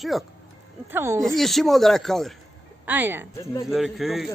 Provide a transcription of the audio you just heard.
Yok. Tamam. Bir isim olarak kalır. Aynen. İnciler Köyü.